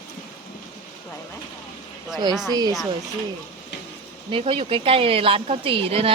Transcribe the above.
สวยไหม สวยสิสวยสิ นี่เขาอยู่ใกล้ๆร้านข้าวจี่ด้วยนะ